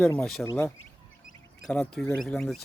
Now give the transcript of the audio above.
Maşallah. Kanat tüyleri falan da.